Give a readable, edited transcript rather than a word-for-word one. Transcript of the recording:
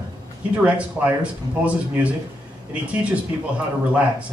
He directs choirs, composes music, and he teaches people how to relax.